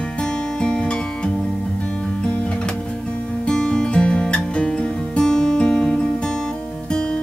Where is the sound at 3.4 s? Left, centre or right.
Centre.